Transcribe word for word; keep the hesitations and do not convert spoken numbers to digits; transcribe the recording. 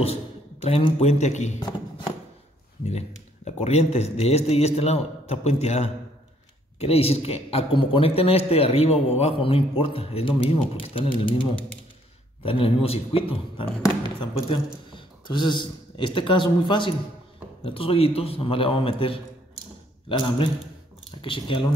Traen un puente aquí. Miren, la corriente de este y este lado está puenteada. Quiere decir que a como conecten a este arriba o abajo, no importa, es lo mismo porque están en el mismo, están en el mismo circuito, están, están puenteados. Entonces, este caso es muy fácil. En estos hoyitos, nomás le vamos a meter el alambre. Hay que chequearlo.